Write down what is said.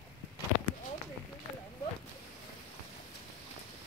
Ông ốm đi chứ phải là ông bớt.